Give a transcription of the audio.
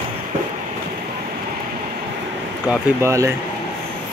काफ़ी बाल है।